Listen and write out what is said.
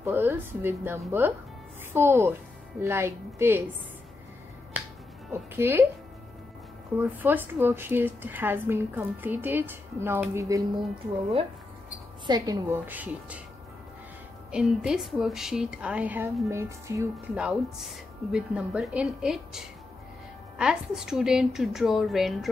With number 4 like this. Okay, our first worksheet has been completed. Now we will move to our second worksheet. In this worksheet I have made few clouds with number in it. Ask the student to draw raindrops.